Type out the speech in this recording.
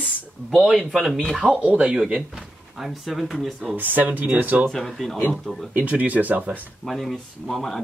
Boy in front of me, how old are you again? I'm 17 years old. 17 years old. 17 on October. Introduce yourself first. My name is Muhammad.